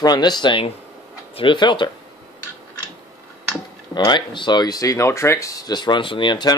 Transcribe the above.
Run this thing through the filter. Alright, so you see, no tricks, just runs from the antenna.